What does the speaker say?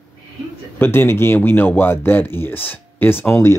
But then again, we know why that is. It's only a